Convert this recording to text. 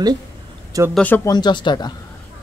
1450 টাকা।